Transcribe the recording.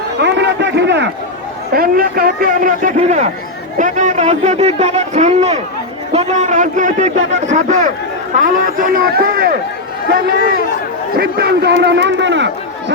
আমরা দেখি না, অন্য কাউকে আমরা দেখি না। কোন রাজনৈতিক দলের সামনে, কোন রাজনৈতিক দলের সাথে আলোচনা করে কোন সিদ্ধান্ত আমরা মানব না।